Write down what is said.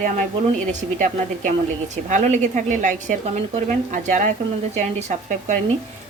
আমায় বলুন এই রেসিপিটা আপনাদের কেমন লেগেছে। ভালো লেগে থাকলে like, share, comment করবেন। আর যারা এখন পর্যন্ত চ্যানেলটি সাবস্ক্রাইব করেননি,